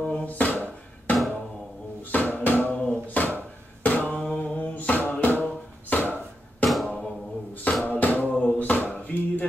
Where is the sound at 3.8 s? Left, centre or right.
Left.